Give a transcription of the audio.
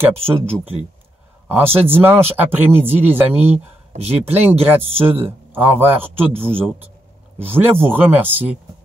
capsule Juclé. En ce dimanche après-midi, les amis, j'ai plein de gratitude envers toutes vous autres. Je voulais vous remercier.